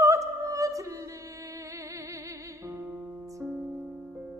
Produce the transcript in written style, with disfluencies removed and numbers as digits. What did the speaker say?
Und lebt.